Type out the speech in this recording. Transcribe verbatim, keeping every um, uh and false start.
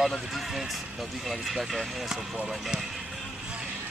I know the defense, you know, defense like it's back of our hands so far right now.